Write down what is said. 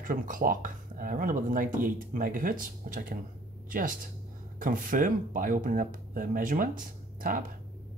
Clock, around about the 98 megahertz, which I can just confirm by opening up the measurement tab.